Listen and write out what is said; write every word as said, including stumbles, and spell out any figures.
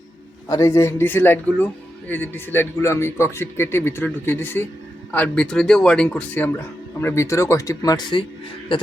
আর এই যে ডিসি লাইটগুলো, এই যে ডিসি লাইটগুলো আমি ককশিট কেটে ভিতরে ঢুকিয়ে দিছি, আর ভিতরে দিয়ে ওয়ারিং করছি আমরা। আমরা ভিতরেও কস্টিপ মারছি যাতে।